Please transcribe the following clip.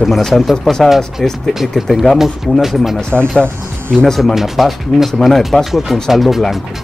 Semanas Santas pasadas, que tengamos una Semana Santa y una Semana de Pascua con saldo blanco.